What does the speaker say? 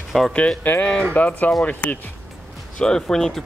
Okay, and that's our hitch. So if we need to